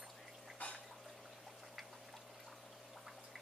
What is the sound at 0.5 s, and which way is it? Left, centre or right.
Water, left.